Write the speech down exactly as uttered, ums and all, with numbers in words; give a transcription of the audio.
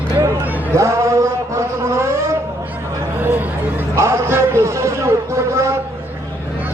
या बाजूला पंच म्हणून आजचे यशस्वी उद्योजक.